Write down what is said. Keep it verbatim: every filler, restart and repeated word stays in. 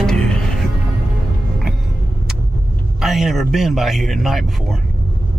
Dude, I ain't ever been by here at night before.